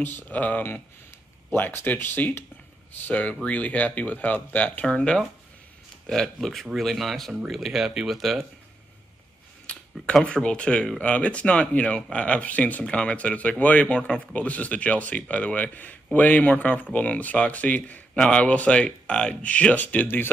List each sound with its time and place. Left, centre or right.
0.0 s speech: left
1.5 s speech: left
3.1 s speech: left
6.0 s speech: centre
9.7 s a sound: left
10.2 s speech: centre